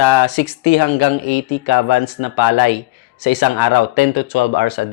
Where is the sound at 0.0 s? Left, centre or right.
Left.